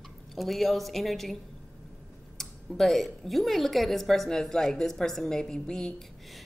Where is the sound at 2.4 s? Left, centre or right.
Centre.